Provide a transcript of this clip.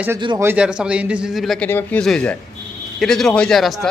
যদি হৈ যায়, চাপ'জ ইঞ্জিন চিঞ্জিনবিলাক কেতিয়াবা ফিউজ হৈ যায়, কেতিয়া যদি হৈ যায় ৰাস্তাত।